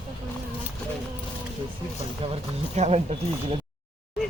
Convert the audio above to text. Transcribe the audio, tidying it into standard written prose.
কারেন্টটা ঠিক।